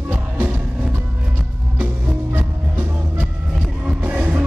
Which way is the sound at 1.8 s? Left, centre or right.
Right.